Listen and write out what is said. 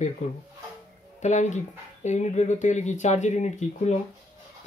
বের করবো। তাহলে আমি কি ইউনিট বের করতে গেলে কি চার্জের ইউনিট কি? কুলম।